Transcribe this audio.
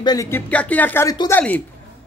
Bem limpinho, porque aqui em Acari tudo é limpo.